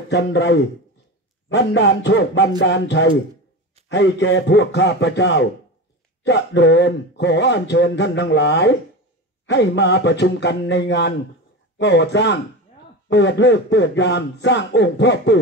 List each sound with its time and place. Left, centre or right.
0.1 s speech: left